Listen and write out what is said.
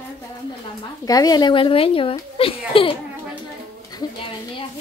Gaby, él es el dueño, ¿va? Ya venía.